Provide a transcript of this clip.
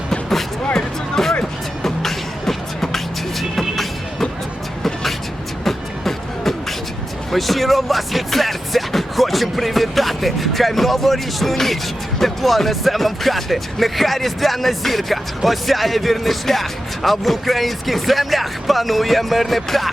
Ми щиро вас від серця хочем привітати, хай в новорічну ніч тепло несе вам в хати, нехай різдвяна зірка осяє вірний шлях, а в українських землях панує мирний птах.